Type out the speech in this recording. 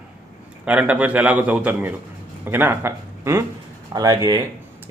Current affairs ఎలాగో చదువుతారు మీరు, ఓకేనా? అలాగే.